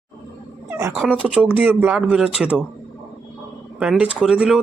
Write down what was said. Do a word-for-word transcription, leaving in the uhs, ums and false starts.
এখনও তো চোখ দিয়ে ব্লাড বেরোচ্ছে তো, ব্যান্ডেজ করে দিলেও।